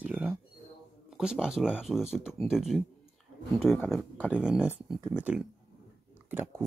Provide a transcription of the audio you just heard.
La. Kwa se pa sou la sou TikTok, m te di, m te 89, m te mete l ki t ap.